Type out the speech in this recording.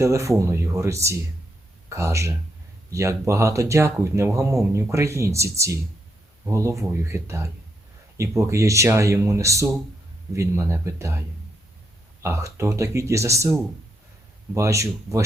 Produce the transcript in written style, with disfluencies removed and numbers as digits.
Телефон у його руці. Каже, як багато дякують невгамовні українці ці, головою хитає. І поки я чай йому несу, він мене питає: а хто такі ті ЗСУ? Бачу,